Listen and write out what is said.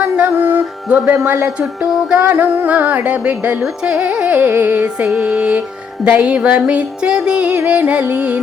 అందం గొబ్బెమ్మల చుట్టూ గానం ఆడబిడ్డలు చేసే దైవమిచ్చే దీవెనలి.